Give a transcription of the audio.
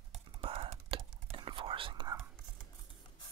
but enforcing them.